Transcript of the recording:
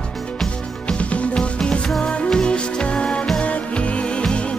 Doch wir sollen nicht alle gehen.